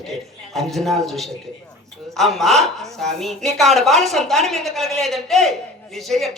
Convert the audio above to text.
అంజనాలు చూసేకే. అమ్మా స్వామి, నీకు ఆడ బాల సంతానం ఎందుకు కలగలేదంటే నీ చెయ్యి.